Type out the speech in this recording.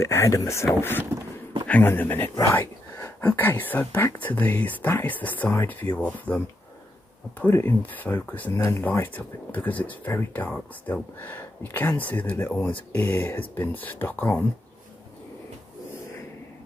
Ahead of myself. Hang on a minute, right. Okay, so back to these. That is the side view of them. I put it in focus and then light up it because it's very dark still. You can see the little one's ear has been stuck on.